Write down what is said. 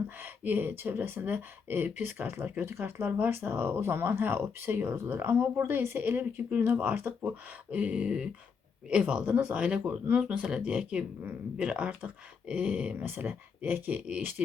Çevrəsində pis kartlar, kötü kartlar varsa o zaman hə, o pisə yorulur. Amma burada isə elə bir ki, bir növ artıq bu ev aldınız, ailə qurdunuz. Məsələ deyək ki, bir artıq məsələ deyək ki, işləyirsinizsə.